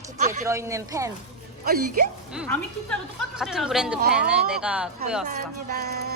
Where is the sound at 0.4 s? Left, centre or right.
Centre.